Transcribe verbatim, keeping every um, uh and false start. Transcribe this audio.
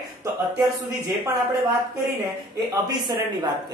તો અત્યાર સુધી જે પણ આપણે વાત કરીને એ અભિસરણની વાત કરી.